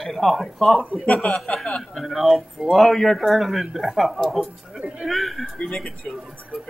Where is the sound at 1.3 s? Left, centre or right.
Centre.